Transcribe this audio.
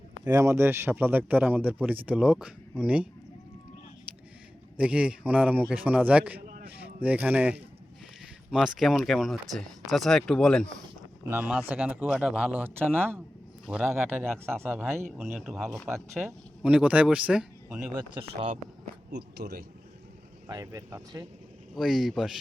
এ আমাদের শাপলা ডাক্তার, আমাদের পরিচিত লোক উনি। দেখি ওনার মুখে শোনা যাক যে এখানে মাছ কেমন কেমন হচ্ছে। চাচা একটু বলেন। না, মাছ এখানে খুব একটা ভালো হচ্ছে না। ঘোড়াঘাটের এক চাচা ভাই, উনি একটু ভালো পাচ্ছে। উনি কোথায় বসছে? উনি হচ্ছে সব উত্তরে পাইপের কাছে। ওই পাশে।